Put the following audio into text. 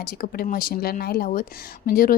माझे कपडे मशीनला नाही लावत, म्हणजे रोज.